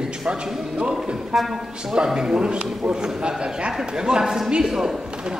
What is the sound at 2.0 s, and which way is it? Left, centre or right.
A man's voice, right.